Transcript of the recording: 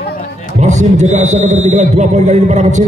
Masih menjaga asa ketertinggalan 2 poin kali ini para pecil.